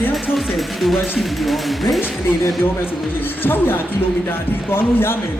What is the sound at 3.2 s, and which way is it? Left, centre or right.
Speech, left.